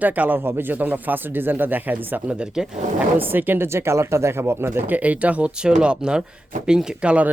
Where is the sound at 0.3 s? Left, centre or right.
Right.